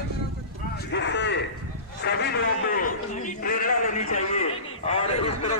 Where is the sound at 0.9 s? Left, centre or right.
Left.